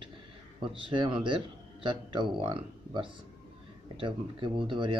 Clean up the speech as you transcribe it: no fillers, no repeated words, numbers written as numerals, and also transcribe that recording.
হচ্ছে আমাদের চারটা ওয়ান, বাস। এটাকে বলতে পারি।